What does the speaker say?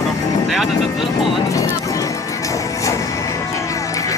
等下，等画完。